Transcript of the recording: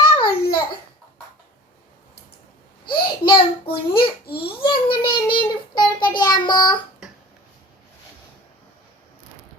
ഉള്ളു. ഞാൻ കുഞ്ഞു ഈ എങ്ങനെ അറിയാമോ?